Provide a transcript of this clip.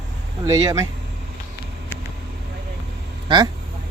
มันเหลือเยอะไหม ฮะ